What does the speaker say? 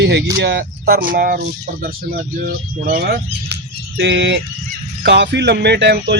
ہیگی آ دھرنا روس پردرشن اج ہونا وا تے کافی لمے ٹائم توں۔